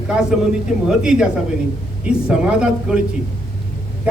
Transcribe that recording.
Caste संबंदीची महती जी आसा पळय न्ही, ही समाजात कळची.